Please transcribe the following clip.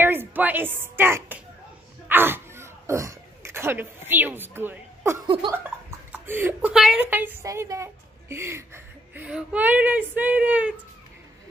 Bear's butt is stuck. Ah, ugh, kind of feels good. Why did I say that? Why did I say that?